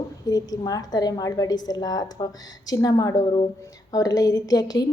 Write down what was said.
ಈ ರೀತಿ ಮಾಡ್ತಾರೆ ಮಾರ್ವಾಡೀಸ್ ಎಲ್ಲ ಅಥವಾ ಚಿನ್ನ ಮಾಡೋರು ಅವರೆಲ್ಲ ಈ ರೀತಿಯಾಗಿ ಕ್ಲೀನ್.